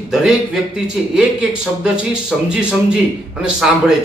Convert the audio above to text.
દરેક વ્યક્તિ છે એક એક શબ્દ છે સમજી સમજી અને સાંભળે.